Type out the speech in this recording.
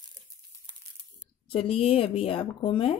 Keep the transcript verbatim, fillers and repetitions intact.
चलिए अभी आपको मैं।